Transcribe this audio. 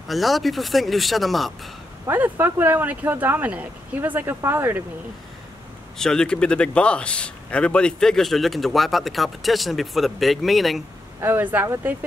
A lot of people think you set him up. Why the fuck would I want to kill Dominic? He was like a father to me. So you could be the big boss. Everybody figures they're looking to wipe out the competition before the big meeting. Oh, is that what they figure?